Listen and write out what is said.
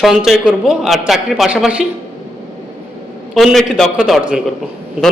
সঞ্চয় করব আর চাকরির পাশাপাশি অন্য একটি দক্ষতা অর্জন করব।